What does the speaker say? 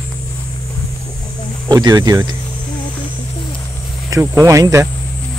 어디, 어디, 어디? 저 공 아닌데?